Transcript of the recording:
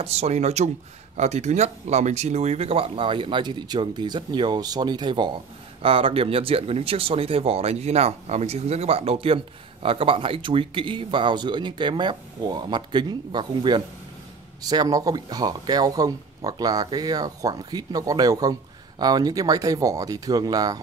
Sony nói chung. Thì thứ nhất là mình xin lưu ý với các bạn là hiện nay trên thị trường thì rất nhiều Sony thay vỏ. Đặc điểm nhận diện của những chiếc Sony thay vỏ này như thế nào? Mình sẽ hướng dẫn các bạn. Đầu tiên, các bạn hãy chú ý kỹ vào giữa những cái mép của mặt kính và khung viền, xem nó có bị hở keo không, hoặc là cái khoảng khít nó có đều không. Những cái máy thay vỏ thì thường là